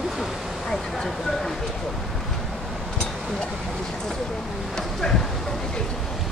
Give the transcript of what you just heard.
爱台这边。